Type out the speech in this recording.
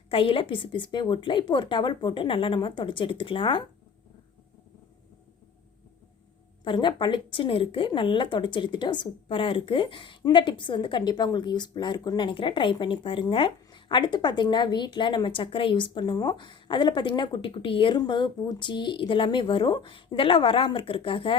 கையில் பிசு பிசுப்பே ஒட்டல. இப்போ ஒரு டவல் போட்டு நல்லா நம்ம தொடச்சி எடுத்துக்கலாம். பாருங்கள், பளிச்சுன்னு இருக்குது. நல்லா தொடச்சி எடுத்துட்டோம், சூப்பராக இருக்குது. இந்த டிப்ஸ் வந்து கண்டிப்பாக உங்களுக்கு யூஸ்ஃபுல்லாக இருக்கும்னு நினைக்கிறேன். ட்ரை பண்ணி பாருங்கள். அடுத்து பார்த்திங்கன்னா வீட்டில் நம்ம சர்க்கரை யூஸ் பண்ணுவோம். அதில் பார்த்திங்கன்னா குட்டி குட்டி எறும்பு, பூச்சி இதெல்லாமே வரும். இதெல்லாம் வராமல் இருக்கிறதுக்காக